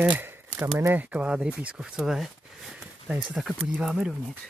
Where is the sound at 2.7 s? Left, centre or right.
Centre.